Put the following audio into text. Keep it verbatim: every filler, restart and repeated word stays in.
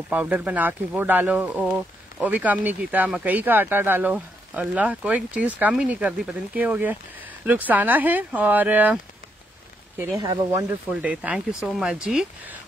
Powder बना के वो डालो, वो वो भी काम नहीं किया। मकई का आटा डालो, अल्लाह, कोई चीज़ काम ही नहीं करती, पता नहीं क्या हो गया। रुखसाना है और कह रहे, "Have a wonderful day." Thank you so much ji.